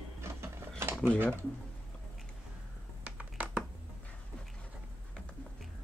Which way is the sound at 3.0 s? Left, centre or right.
Right.